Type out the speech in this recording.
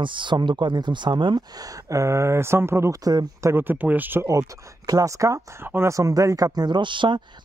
Są dokładnie tym samym. Są produkty tego typu jeszcze od Klaska. One są delikatnie droższe.